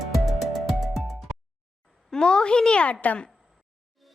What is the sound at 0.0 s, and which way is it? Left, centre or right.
Music, centre.